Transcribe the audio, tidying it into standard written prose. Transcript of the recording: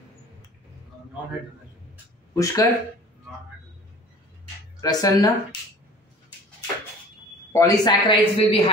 Pushkar? Prasanna? Polysaccharides will be